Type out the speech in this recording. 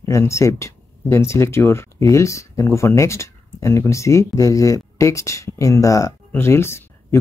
And saved. Then select your reels, then go for next, and you can see there is a text in the reels.